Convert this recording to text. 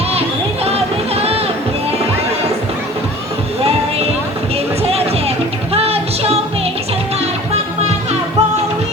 Return, return. Yes, very intelligent. 很聪明ฉลาดมากๆค่ะโบ